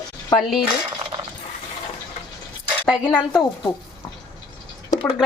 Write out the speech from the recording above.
పల్లీలు, తగినంత ఉప్పు. ఇప్పుడు.